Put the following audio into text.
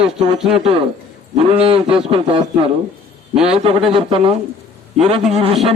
ఇష్టం వచ్చినట్టు దుర్వినియోగం చేసుకుని చేస్తున్నారు. మేమైతే ఒకటే చెప్తున్నాం, ఈరోజు ఈ విషయం.